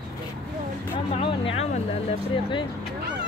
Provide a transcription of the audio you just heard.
معه النعام الافريقي.